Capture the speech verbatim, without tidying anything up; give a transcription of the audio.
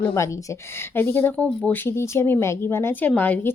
বানিয়েছে। এদিকে দেখো বসিয়ে দিয়েছি আমি ম্যাগি বানাচ্ছি, আর মা এদিকে।